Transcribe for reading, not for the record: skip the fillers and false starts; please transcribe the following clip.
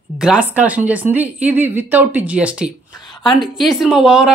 Gross collection చేసింది. ఇది without GST. And ఈ సినిమా ఓవరాల్